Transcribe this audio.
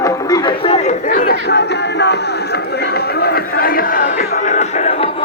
মন্দিরেতে। দেখা যায় না।